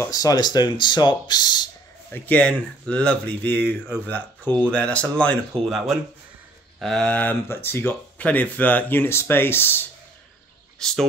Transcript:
Silestone tops. Again, lovely view over that pool there. That's a liner pool, that one. But you got plenty of unit space, storage.